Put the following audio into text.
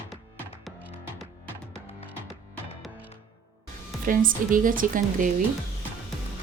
Friends, ಇದೀಗ chicken gravy.